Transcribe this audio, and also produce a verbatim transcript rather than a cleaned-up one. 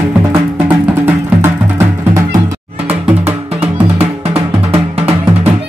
(no speech)